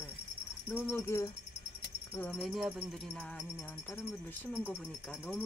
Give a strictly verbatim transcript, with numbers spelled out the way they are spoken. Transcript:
너무 그, 그 매니아분들이나 아니면 다른 분들 심은 거 보니까 너무.